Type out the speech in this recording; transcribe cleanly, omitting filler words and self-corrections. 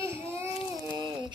हैं।